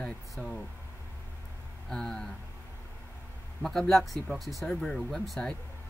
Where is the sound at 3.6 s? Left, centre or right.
Centre.